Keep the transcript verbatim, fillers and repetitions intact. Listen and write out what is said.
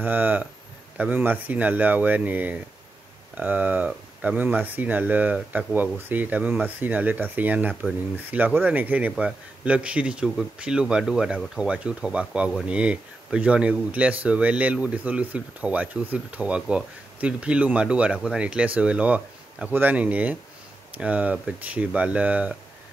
ဟာတမမစီနာလာဝဲနေအာတမမစီနာလတကွာကိုစီတမမစီနာလတစယနာပနီစီလာခေါ်တဲ့နေခဲနေပါလက်ခိဒီချိုကိုဖီလိုဘာဒိုဝဒါကိုထောဝချိုထောပါကွာကိုနေပယောနေကူလက်ဆွဲလဲလူဒီဆိုလူစုထောဝချိုစုထောဝကောသူဖီလိုမာဒိုဝဒါခေါ်တဲ့နေလက်ဆွဲလောအခုတဲ့နေနေအဲပချီပါလာ။